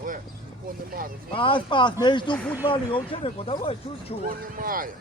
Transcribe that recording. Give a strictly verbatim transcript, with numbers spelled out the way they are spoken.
Нікого немає. Пас, пас, между футболі, Овчаренко, давай, чуть-чуть. Нікого немає.